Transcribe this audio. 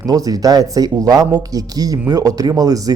Вікно залітає цей уламок, який ми отримали з.